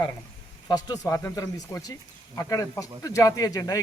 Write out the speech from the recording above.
కారణం ఫస్ట్ స్వాతంత్రం తీసుకొచ్చి అక్కడ ఫస్ట్ జాతీయ జెండా.